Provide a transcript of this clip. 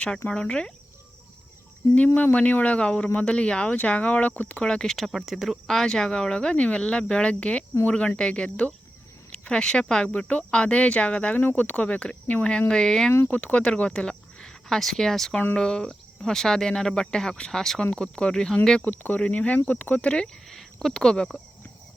Start ಮಾಡೋಣ್ರಿ. ನಿಮ್ಮ ಮನೆಯೊಳಗೆ ಅವ್ರು ಮೊದಲು ಯಾವ ಜಾಗ ಒಳಗೆ ಕುತ್ಕೊಳ್ಳೋಕೆ ಇಷ್ಟಪಡ್ತಿದ್ರು, ಆ ಜಾಗ ಒಳಗೆ ನೀವೆಲ್ಲ ಬೆಳಗ್ಗೆ 3 ಗಂಟೆಗೆ ಎದ್ದು ಫ್ರೆಶ್ ಅಪ್ ಆಗಿಬಿಟ್ಟು ಅದೇ ಜಾಗದಾಗ ನೀವು ಕುತ್ಕೋಬೇಕ್ರಿ. ನೀವು ಹೆಂಗೆ ಹೆಂಗೆ ಕುತ್ಕೋತೀರಿ ಗೊತ್ತಿಲ್ಲ. ಹಾಸಿಗೆ ಹಾಸ್ಕೊಂಡು, ಹೊಸದು ಏನಾರು ಬಟ್ಟೆ ಹಾಸ್ಕೊಂಡು ಕುತ್ಕೋರಿ, ಹಾಗೆ ಕುತ್ಕೋರಿ. ನೀವು ಹೆಂಗೆ ಕುತ್ಕೋತೀರಿ ಕುತ್ಕೋಬೇಕು.